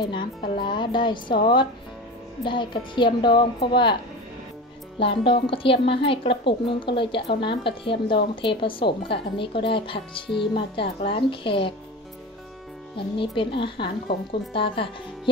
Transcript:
น้ำปลาร้าได้ซอส ได้กระเทียมดองเพราะว่า หลานดองกระเทียมมาให้กระปุกนึงก็เลยจะเอาน้ำกระเทียมดองเทผสมค่ะอันนี้ก็ได้ผักชีมาจากร้านแขก อันนี้เป็นอาหารของคุณตาค่ะ